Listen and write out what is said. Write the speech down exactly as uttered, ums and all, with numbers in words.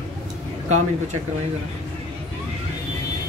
काम इनको चेक करवाएं ज़रा।